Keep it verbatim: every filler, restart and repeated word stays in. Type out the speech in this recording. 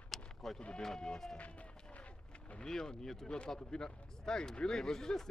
Koja je to dubina bila, stari? Pa nije, nije tu bila ta dubina. Stari, really? Did you just